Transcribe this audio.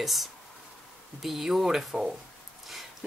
Beautiful.